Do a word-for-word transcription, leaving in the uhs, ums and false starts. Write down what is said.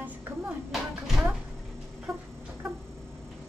Come on, you wanna come up? Come, come.